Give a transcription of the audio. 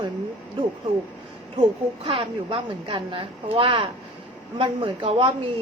มือนถูกคุกคามอยู่บ้างเหมือนกันนะ เพราะว่า มันเหมือนกับว่ามี